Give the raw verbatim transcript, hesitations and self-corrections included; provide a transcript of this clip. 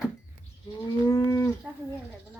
อืม ถ้าเขาแย่งได้บ่